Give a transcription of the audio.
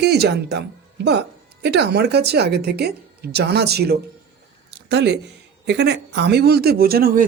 জানতাম বা এটা আমার কাছে আগে থেকে জানা ছিল। তাহলে এখানে আমি বলতে বোঝানো হয়েছে।